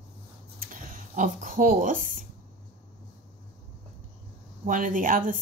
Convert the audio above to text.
Of course, one of the other